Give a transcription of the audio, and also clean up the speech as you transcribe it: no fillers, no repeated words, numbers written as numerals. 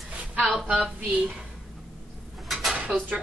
Out of the toaster.